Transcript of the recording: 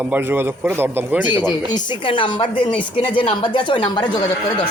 Number যোগাযোগ করে দরদাম করে নিতে পারবে। স্ক্রিনে যে নাম্বার দেওয়া আছে ওই নাম্বারে যোগাযোগ করে।